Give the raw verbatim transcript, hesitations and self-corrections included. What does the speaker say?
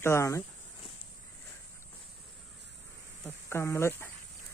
ഇട്ടതാണ്. ഇതൊക്കെ നമ്മൾ.